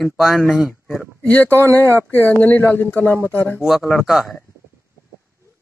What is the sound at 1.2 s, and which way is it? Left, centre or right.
Speech, centre.